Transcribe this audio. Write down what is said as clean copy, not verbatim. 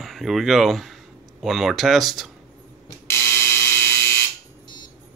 Here we go. One more test.